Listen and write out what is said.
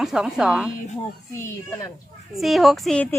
222 464 เท่านั้น 464ติ